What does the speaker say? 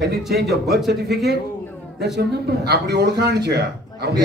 Can you change your birth certificate? That's your number. આપણી ઓળખાણ છે આ આપણી.